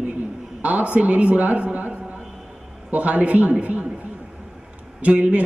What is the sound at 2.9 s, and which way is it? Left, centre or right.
Speech, right.